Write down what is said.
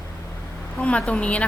เข้ามาตรงนี้นะ